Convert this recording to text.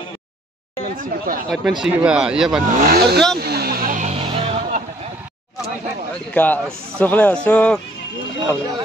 Lightman sigipa, ia ban. Argram. Ka, sofle, sok.